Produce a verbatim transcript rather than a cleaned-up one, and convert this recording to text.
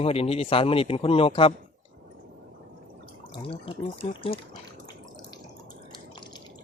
หัวดินที่อีสานมื้อนี้เป็นคนยกครับ เอายกครับยกยกยก